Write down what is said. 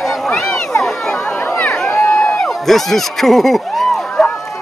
This is cool.